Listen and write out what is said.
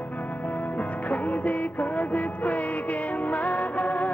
It's crazy 'cause it's breaking my heart.